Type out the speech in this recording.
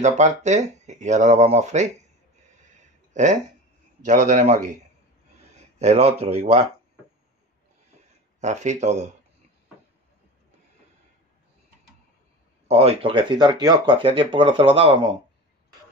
Aparte y ahora lo vamos a freír. ¿Eh? Ya lo tenemos aquí. El otro igual. Así todo. Hoy, toquecito al kiosco, hacía tiempo que no se lo dábamos.